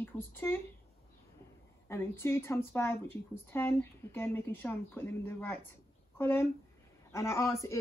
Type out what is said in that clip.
Equals 2, and then 2 times 5, which equals 10. Again, making sure I'm putting them in the right column. And our answer